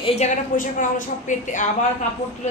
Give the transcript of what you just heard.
এই জায়গাটা পরিষ্কার করা হলো, সব পেতে আবার কাপড় তুলে।